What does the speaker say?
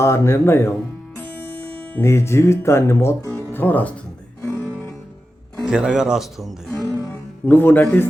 ఆ నిర్ణయం నీ జీవితాన్ని మొత్తం రాస్తుంది, తిరగ రాస్తుంది. నువ్వు.